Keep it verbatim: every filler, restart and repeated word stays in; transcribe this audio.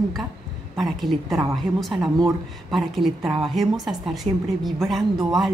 Nunca, para que le trabajemos al amor, para que le trabajemos a estar siempre vibrando alto.